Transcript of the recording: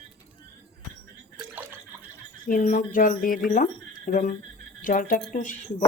3 mug জল দিয়ে দিলাম এবং জলটা একটু।